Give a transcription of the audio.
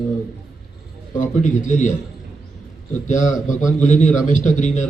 Property घेतलेली आहे. तर त्या भगवान गुलेनी रामेष्टा ग्रीन.